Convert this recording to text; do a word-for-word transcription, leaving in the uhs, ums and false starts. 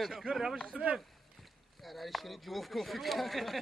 Caralho, cheiro de ovo que eu fico.